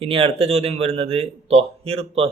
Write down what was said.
ഇനി അടുത്ത ചോദ്യം വരുന്നത് ത്വഹിർ.